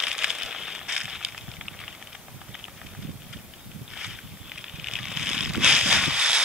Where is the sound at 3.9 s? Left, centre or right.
Centre.